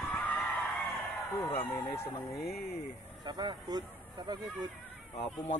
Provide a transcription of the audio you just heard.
Rame ini senengi. Siapa? Bud. Siapa gue, Bud? Apa?